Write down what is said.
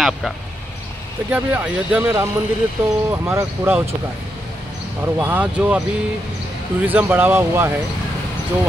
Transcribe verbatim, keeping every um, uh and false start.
आपका? देखिए, अभी अयोध्या में राम मंदिर तो हमारा पूरा हो चुका है और वहाँ जो अभी टूरिज़्म बढ़ावा हुआ है, जो।